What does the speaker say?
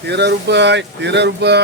13 रुपये, 13 रुपये.